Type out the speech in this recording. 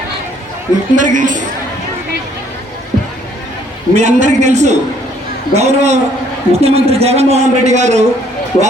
మీ అందరికీ తెలుసు, గౌరవ ముఖ్యమంత్రి జగన్మోహన్ రెడ్డి గారు.